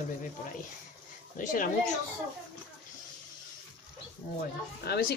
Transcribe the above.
El bebé por ahí. No será mucho. Bueno, a ver si.